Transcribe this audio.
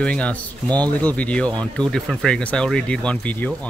Doing a small little video on two different fragrances. I already did one video